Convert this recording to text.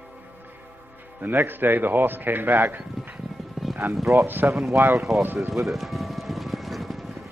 The next day the horse came back and brought 7 wild horses with it.